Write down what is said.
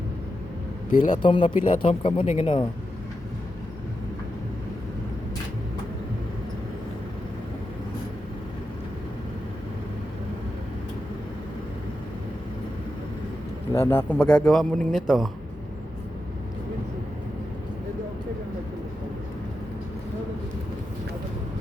Feel at home na feel at home ka Muning, ano? Wala na akong magagawa, Muning, nito.